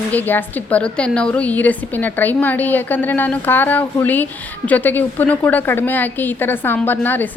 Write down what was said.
ನಿಮಗೆ ಗ್ಯಾಸ್ಟ್ರಿಕ್ ಬರುತ್ತೆ ಅನ್ನೋರು ಈ ರೆಸಿಪಿನ ಟ್ರೈ ಮಾಡಿ. ಯಾಕಂದರೆ ನಾನು ಖಾರ, ಹುಳಿ ಜೊತೆಗೆ ಉಪ್ಪನ್ನು ಕೂಡ ಕಡಿಮೆ ಹಾಕಿ ಈ ಥರ ಸಾಂಬಾರನ್ನ.